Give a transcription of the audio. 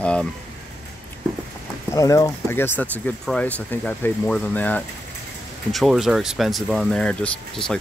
I don't know. I guess that's a good price. I think I paid more than that. Controllers are expensive on there, just like